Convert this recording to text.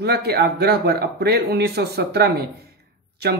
के आग्रह पर अप्रैल 1917 में।